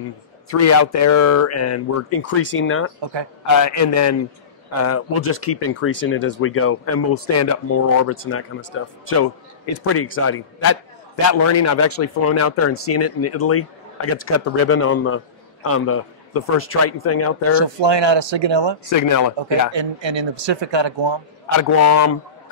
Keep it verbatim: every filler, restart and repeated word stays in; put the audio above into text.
Three out there, and we're increasing that. Okay. Uh, and then uh, we'll just keep increasing it as we go, and we'll stand up more orbits and that kind of stuff. So it's pretty exciting. That that learning, I've actually flown out there and seen it in Italy. I got to cut the ribbon on the on the, the first Triton thing out there. So flying out of Sigonella? Sigonella. Okay. Yeah. And, and in the Pacific out of Guam? Out of Guam.